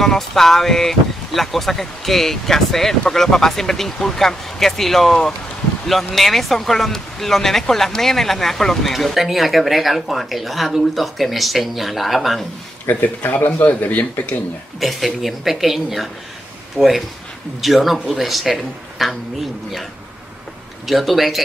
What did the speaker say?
No sabe las cosas que hacer, porque los papás siempre te inculcan que si los nenes son con los nenes con las nenas y las nenas con los nenes. Yo tenía que bregar con aquellos adultos que me señalaban. Te estás hablando desde bien pequeña. Desde bien pequeña, pues yo no pude ser tan niña. Yo tuve que